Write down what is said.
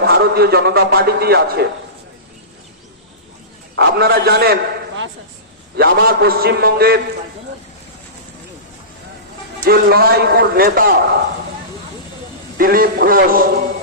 ভারতীয় জনতা পার্টিতেই আছে। আপনারা জানেন যে আমার পশ্চিমবঙ্গের যে লড়াইকুর নেতা দিলীপ ঘোষ,